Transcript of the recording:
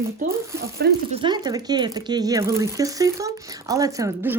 Сито. В принципі, знаєте, в Ікеї таке є велике сито, але це дуже.